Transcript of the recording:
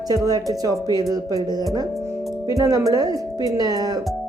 ചെറുതായിട്ട് ചോപ്പ് ചെയ്ത് ഇപ്പോൾ ഇടുകയാണ്. പിന്നെ നമ്മൾ പിന്നെ